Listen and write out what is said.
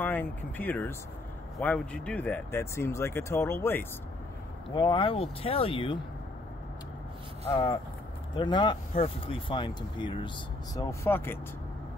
Fine computers. Why would you do that? That seems like a total waste. Well, I will tell you, they're not perfectly fine computers, so fuck it.